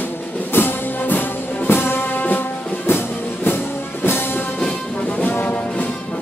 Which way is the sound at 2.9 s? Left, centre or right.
Left.